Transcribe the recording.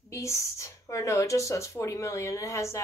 Beast, or no, it just says 40 million. It has that.